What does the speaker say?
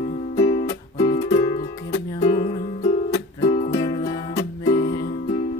Hoy me tengo que ir, mi amor, recuérdame.